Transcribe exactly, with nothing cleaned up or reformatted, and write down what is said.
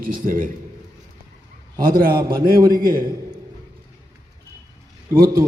ಪೂಜಿಸ್ತೇವೆ. ಆದರೆ ಆ ಮನೆಯವರಿಗೆ ಇವತ್ತು.